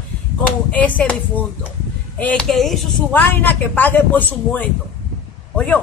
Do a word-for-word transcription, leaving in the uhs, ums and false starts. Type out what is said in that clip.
con ese difunto. El que hizo su vaina, que pague por su muerto. Oye.